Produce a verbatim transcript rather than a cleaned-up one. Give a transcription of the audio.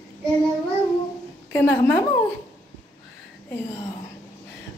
Canard maman. Canard maman. ايوا.